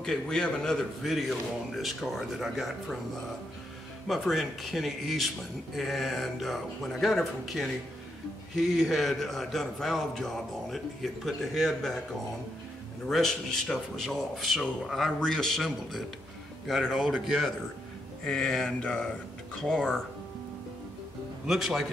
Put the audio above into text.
Okay, we have another video on this car that I got from my friend Kenny Eastman, and when I got it from Kenny, he had done a valve job on it. He had put the head back on, and the rest of the stuff was off. So I reassembled it, got it all together, and the car looks like